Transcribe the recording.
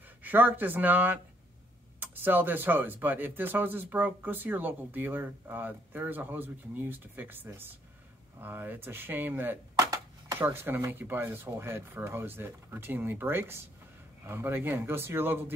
Shark does not sell this hose, but if this hose is broke, go see your local dealer. There is a hose we can use to fix this. It's a shame that Shark's gonna make you buy this whole head for a hose that routinely breaks. But again, go see your local dealer.